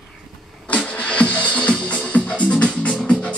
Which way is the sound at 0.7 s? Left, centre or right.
Left.